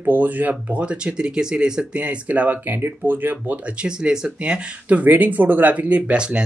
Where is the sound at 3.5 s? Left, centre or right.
Centre.